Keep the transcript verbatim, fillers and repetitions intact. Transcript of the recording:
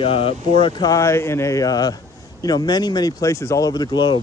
Uh, Boracay, in a, uh, you know, many, many places all over the globe.